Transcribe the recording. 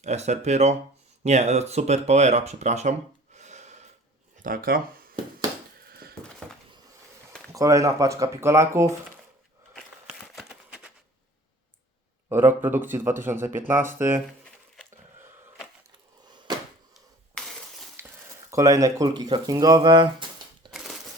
SR Pyro. Nie, od Super Powera, przepraszam. Taka. Kolejna paczka pikolaków. Rok produkcji 2015. Kolejne kulki krakingowe.